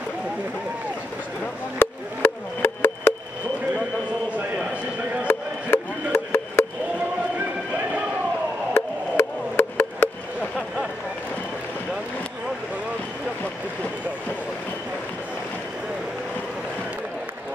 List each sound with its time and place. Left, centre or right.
1.8 s wood block: left
5.2 s music: left
8.7 s wood block: left